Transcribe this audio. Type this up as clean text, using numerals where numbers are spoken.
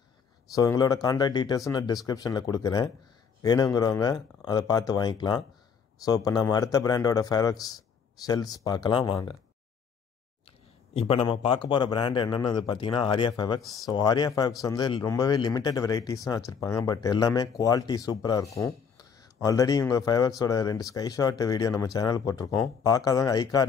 So உங்களோட contact டீட்டெயில்ஸும் நான் டிஸ்கிரிப்ஷனில் கொடுக்குறேன். வேணுங்கிறவங்க அதை பார்த்து வாங்கிக்கலாம். ஸோ இப்போ நம்ம அடுத்த பிராண்டோட fire works shells பார்க்கலாம் வாங்க. இப்போ நம்ம பார்க்க போகிற பிராண்ட் என்னென்னு வந்து பார்த்தீங்கன்னா Arya fireworks. So Arya fireworks வந்து ரொம்பவே லிமிட்டட் வெரைட்டிஸ் தான் வச்சுருப்பாங்க. பட் எல்லாமே குவாலிட்டி சூப்பராக இருக்கும். ஆல்ரெடி உங்கள் ஃபயர்ஒர்க்ஸோட 2 sky shot video நம்ம சேனல் போட்டிருக்கோம். பார்க்காதவங்க ஐகார்ட்.